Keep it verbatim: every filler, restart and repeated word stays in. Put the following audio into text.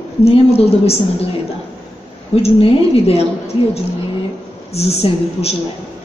Не е могъл да се нагледа. Кој џунее видел, тие џунее за себе пожелел.